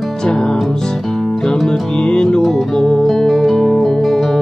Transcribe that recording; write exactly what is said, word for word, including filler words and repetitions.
Times come again no more.